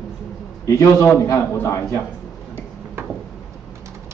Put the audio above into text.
也就是说，你看我打一下。